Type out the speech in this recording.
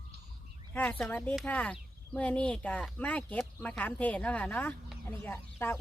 ค่ะ สวัสดีค่ะ เมื่อนี้ก็มาเก็บมะขามเทศเนาะค่ะเนาะอันนี้ก็ตา